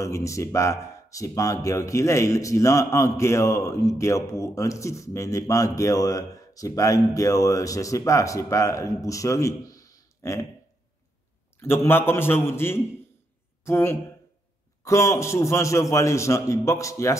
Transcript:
Ring, c'est pas en guerre qu'il est. Il est en guerre, une guerre pour un titre, mais il n'est pas en guerre, c'est pas une guerre, je sais pas, c'est pas une boucherie. Hein. Donc moi, comme je vous dis, quand souvent je vois les gens, ils boxent, il y a